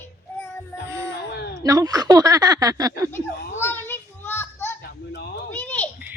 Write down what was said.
น้องกลัว ไม่กลัว มันไม่กลัว จับมือน้อง นี่นี่